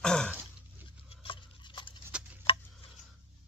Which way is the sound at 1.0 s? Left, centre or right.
Left.